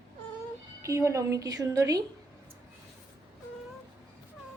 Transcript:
কি হলো মিকি সুন্দরী?